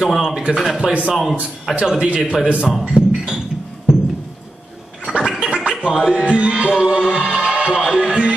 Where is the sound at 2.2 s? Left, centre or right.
Right.